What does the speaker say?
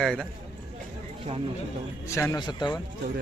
एकदा. 9657. 9657.